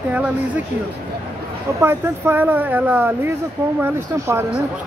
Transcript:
Tem ela lisa aqui, ó. O pai, tanto faz ela lisa como ela estampada, né?